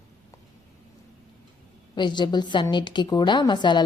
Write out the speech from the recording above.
Vegetables అన్నిటికీ కూడా మసాలాలు.